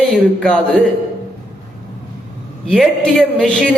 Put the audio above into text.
இருக்காது. ATM machine.